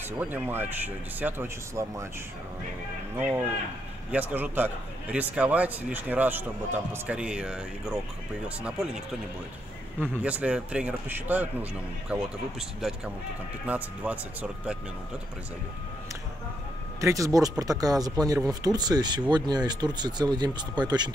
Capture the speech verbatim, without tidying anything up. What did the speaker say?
Сегодня матч, десятого числа матч. Но я скажу так, рисковать лишний раз, чтобы там поскорее игрок появился на поле, никто не будет. Угу. Если тренеры посчитают нужным кого-то выпустить, дать кому-то там пятнадцать, двадцать, сорок пять минут, это произойдет. Третий сбор у «Спартака» запланирован в Турции. Сегодня из Турции целый день поступает очень